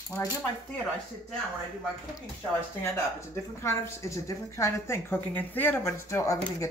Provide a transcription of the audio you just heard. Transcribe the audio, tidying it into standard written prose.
When I do my theater, I sit down. When I do my cooking show, I stand up. It's a different kind of thing, cooking and theater, but it's still everything gets.